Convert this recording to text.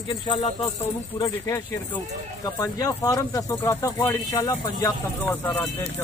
ان شاء الله تاسو ته موږ پوره ډیټیل شیر کوو. که پنجاب فارم ته څوک راته غواړي، ان شاء الله پنجاب ته هم زه ورسره راتلی شم.